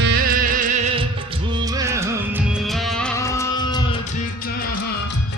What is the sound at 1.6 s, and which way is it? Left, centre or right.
Music, centre.